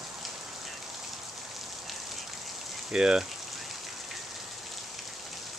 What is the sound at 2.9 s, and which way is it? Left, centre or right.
Speech, centre.